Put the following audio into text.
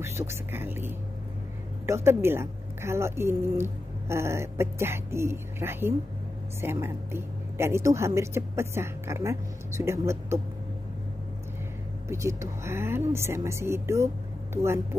Busuk sekali. Dokter bilang kalau ini pecah di rahim, saya mati. Dan itu hampir cepat sah karena sudah meletup. Puji Tuhan, saya masih hidup. Tuhan.